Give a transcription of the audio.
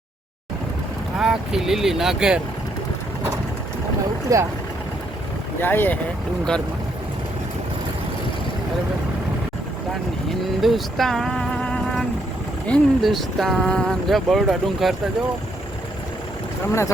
આખી લીલી નાઘેર. અમે ઉપડ્યા જઈએ હે ડુંગરમાં, બરાબર. હિન્દુસ્તાન, હિન્દુસ્તાન. જો બરડા ડુંગર તો જો હમણાં.